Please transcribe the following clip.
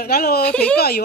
Dab laug pem koj yuav.